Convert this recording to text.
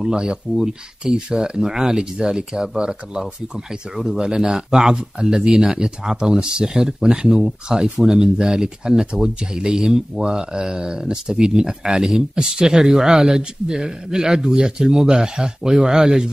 الله يقول: كيف نعالج ذلك بارك الله فيكم، حيث عرض لنا بعض الذين يتعاطون السحر ونحن خائفون من ذلك، هل نتوجه إليهم ونستفيد من أفعالهم؟ السحر يعالج بالأدوية المباحة، ويعالج.